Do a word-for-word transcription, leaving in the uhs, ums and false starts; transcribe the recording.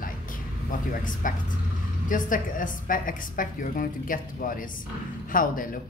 Like what you expect. Just expect, expect you're going to get what is how they look.